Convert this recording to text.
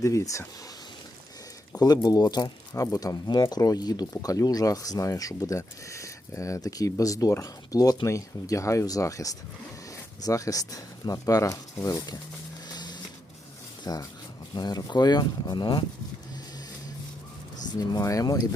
Дивіться, коли болото або там мокро, їду по калюжах, знаю, що буде такий бездор плотний, вдягаю захист. Захист на пера вилки. Так, одною рукою, воно. Знімаємо і.